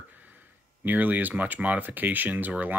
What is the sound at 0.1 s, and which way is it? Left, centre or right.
Speech, right.